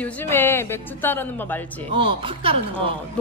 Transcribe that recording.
요즘에 맥주 따르는 법 알지? 어, 팍 따르는 거.